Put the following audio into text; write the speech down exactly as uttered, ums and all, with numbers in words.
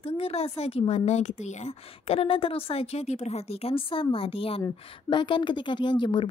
Ngerasa gimana gitu ya, karena terus saja diperhatikan sama Dean. Bahkan ketika Dean jemur.